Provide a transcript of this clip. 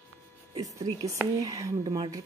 इस तरीके से हम टमाटर।